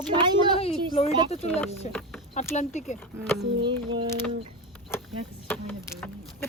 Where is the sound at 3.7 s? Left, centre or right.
Centre.